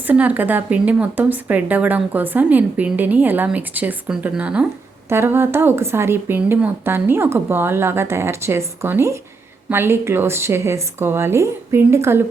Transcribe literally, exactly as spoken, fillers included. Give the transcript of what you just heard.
చూస్తున్నారు కదా, పిండి మొత్తం స్ప్రెడ్ అవ్వడం కోసం నేను పిండిని ఎలా మిక్స్ చేసుకుంటున్నానో. తర్వాత ఒకసారి పిండి మొత్తాన్ని ఒక బాల్ లాగా తయారు చేసుకొని మళ్ళీ క్లోజ్ చేసేసుకోవాలి. పిండి కలుపు.